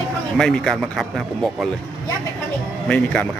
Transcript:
ไม่มีการบังคับนะครับผมบอกก่อนเลย Yeah, they're coming. ไม่มีการบังคับ